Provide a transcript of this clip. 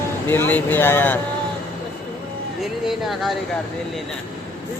દિલ્હીથી આયા, દિલ્હીના કારીગર, દિલ્હીના.